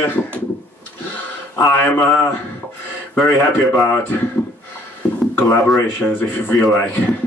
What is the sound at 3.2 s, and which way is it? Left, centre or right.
Speech, left.